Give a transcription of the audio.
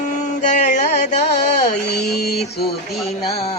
ಮಂಗಳದ ಈ ಸುದಿನ.